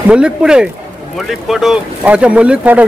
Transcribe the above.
মল্লিকপুরে? মল্লিক ফটক। আচ্ছা, মল্লিক ফটক।